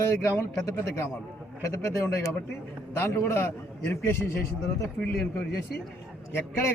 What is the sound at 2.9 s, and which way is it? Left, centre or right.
A man's voice, left.